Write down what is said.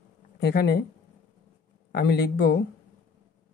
এখানে আমি লিখব।